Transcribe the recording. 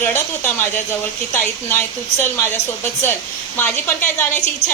रडत होता माझ्याजवळ की ताई नाही, तू चल माझ्यासोबत चल. माझी पण काही जाण्याची इच्छा.